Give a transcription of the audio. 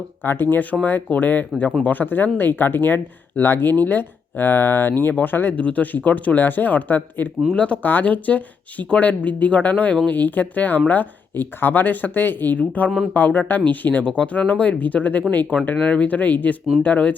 কাটিংয়ের সময় করে যখন বসাতে যান, এই কাটিং হেড লাগিয়ে নিলে, নিয়ে বসালে দ্রুত শিকড় চলে আসে। অর্থাৎ এর মূলত কাজ হচ্ছে শিকড়ের বৃদ্ধি ঘটানো। এবং এই ক্ষেত্রে আমরা এই খাবারের সাথে এই রুট হরমোন পাউডারটা মিশিয়ে নেব। কতটা নেবো, এর ভিতরে দেখুন, এই কন্টেনারের ভিতরে এই যে স্পুনটা রয়েছে।